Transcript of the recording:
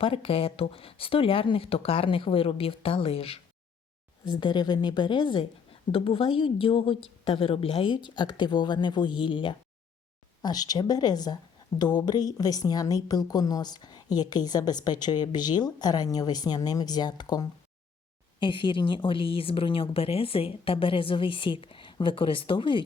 паркету, столярних токарних виробів та лиж. З деревини берези добувають дьоготь та виробляють активоване вугілля. А ще береза – добрий весняний пилконос, який забезпечує бджіл ранньовесняним взятком. Ефірні олії з бруньок берези та березовий сік використовують.